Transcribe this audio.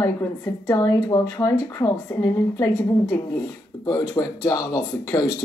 Migrants have died while trying to cross in an inflatable dinghy. The boat went down off the coast.